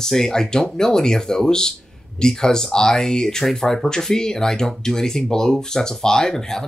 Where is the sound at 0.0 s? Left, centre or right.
Centre.